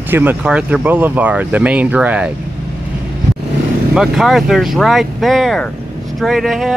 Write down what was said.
To MacArthur Boulevard, the main drag. MacArthur's right there, straight ahead.